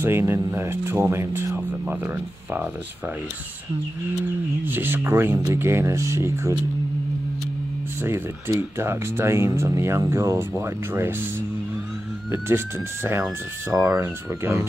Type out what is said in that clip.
Seen in the torment of the mother and father's face. She screamed again as she could see the deep dark stains on the young girl's white dress. The distant sounds of sirens were going.